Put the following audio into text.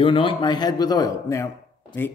You anoint my head with oil. Now,